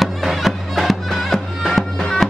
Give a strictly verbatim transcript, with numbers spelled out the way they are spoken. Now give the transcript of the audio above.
(no speech)